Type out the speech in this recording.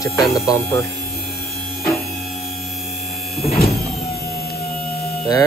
Chip in the bumper. There.